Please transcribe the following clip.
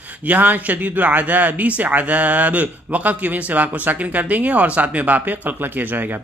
यहाँ शदीदुल अज़ाबी से अज़ाब वक़फ़ की वजह से वा को साकिन कर देंगे और साथ में बा पे क़लक़ला किया जाएगा।